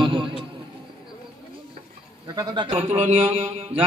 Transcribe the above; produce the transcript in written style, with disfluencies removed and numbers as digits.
ଅତୁଳନୀୟ।